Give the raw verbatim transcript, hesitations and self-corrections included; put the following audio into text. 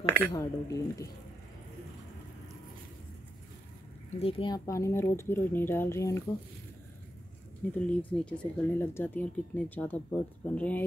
काफ़ी हार्ड होगी उनकी। देख रहे हैं आप, पानी में रोज़ की रोज़ नहीं डाल रही हूँ उनको, नहीं तो लीव्स नीचे से गलने लग जाती हैं। और कितने ज़्यादा बर्ड्स बन रहे हैं।